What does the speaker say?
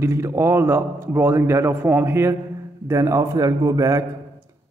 Delete all the browsing data from here. Then after that go back.